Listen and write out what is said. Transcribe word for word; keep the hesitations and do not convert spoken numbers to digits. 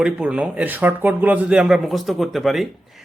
পরিপূর্ণ। এর শর্টকটগুলো যদি আমরা মুখস্থ করতে পারি।